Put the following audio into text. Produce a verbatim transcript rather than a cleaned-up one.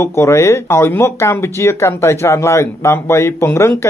កូរ៉េឲ្យមកកម្ពុជាកាន់តែច្រើនឡើង ដើម្បីពង្រឹងកិ